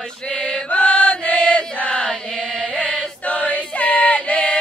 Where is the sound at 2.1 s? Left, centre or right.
Centre.